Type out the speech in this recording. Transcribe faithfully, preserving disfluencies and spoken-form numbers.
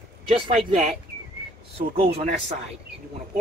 Just like that. So it goes on that side. And you wanna